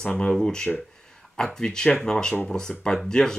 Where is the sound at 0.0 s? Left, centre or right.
Left.